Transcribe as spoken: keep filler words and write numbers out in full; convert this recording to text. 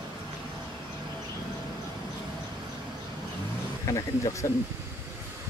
Kana injection.